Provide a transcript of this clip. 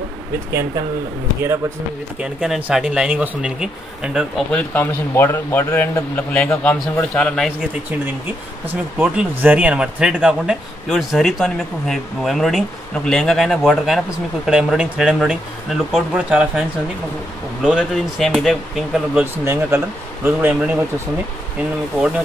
With can can గేరాప్ వచ్చింది, with can can and satin lining వస్తుంది దీనికి. And opposite combination border and lehenga combination కూడా చాలా నైస్గా తెచ్చిండు దీనికి. ప్లస్ మీకు టోటల్ జరీ అనమాట, థ్రెడ్ కాకుండా ప్యూర్ జరీతో మీకు ఎంబ్రాయిడింగ్, మీకు లెహంగాకైనా బార్డర్ కైనా. ప్లస్ మీకు ఇక్కడ embroidering, thread embroidering and look out కూడా చాలా ఫ్యాన్సీ ఉంది. మీకు బ్లౌజ్ అయితే దీనికి సేమ్ ఇదే pink colour blouse వస్తుంది, లెహంగా కలర్ బ్లౌజ్ కూడా ఎంబ్రాయిడింగ్ వచ్చేస్తుంది. నేను మీకు ఓడిని.